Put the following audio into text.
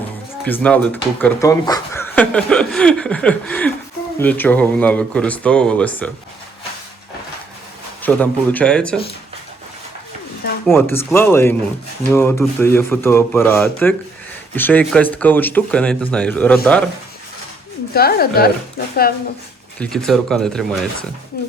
Впізнали таку картонку. Для чого вона використовувалася? Що там виходить? Да. О, ти склала йому. У нього тут є фотоапаратик. І ще якась така от штука, я навіть не знаю, радар. Да, радар, Р. напевно. Тільки ця рука не тримається. Ну,